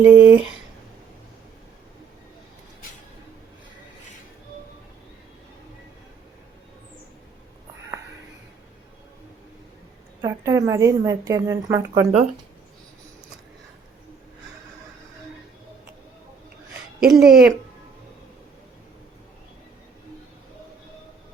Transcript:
ಇಲ್ಲಿ ಪ್ರಾರ್ಥನೆ ಮಾಡಿ ನಿಮ್ಮ ನೆನಪು ಮಾಡಿಕೊಂಡು ಇಲ್ಲಿ.